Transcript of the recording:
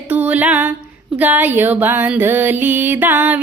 तुला गाय बांधली.